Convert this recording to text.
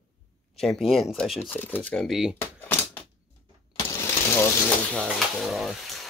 Champions, I should say, because it's going to be however many drivers there are.